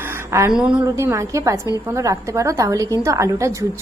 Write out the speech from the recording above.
আর নুন হলুদ দিয়ে মাখিয়ে 5 মিনিট মতো রাখতে পারো, তাহলে কিন্তু আলুটা ঝুরঝুরে।